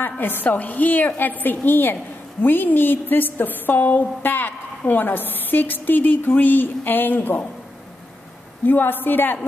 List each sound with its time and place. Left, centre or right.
0.0 s a woman's voice: left
8.6 s a woman's voice: left